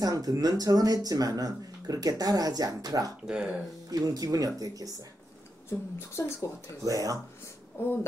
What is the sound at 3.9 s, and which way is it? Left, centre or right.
Speech, right.